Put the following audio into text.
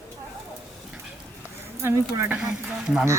আমি পোড়াটা খাই। আমি।